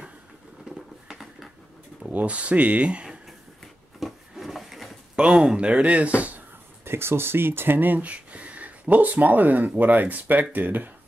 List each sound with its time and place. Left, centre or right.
0.7 s a sound: centre
2.1 s speech: right
4.0 s wood: centre
5.1 s speech: centre; by 6.4 s right
6.8 s speech: right
8.0 s speech: right